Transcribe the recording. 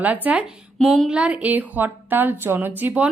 যায়, মোংলার এই হরতাল জনজীবন।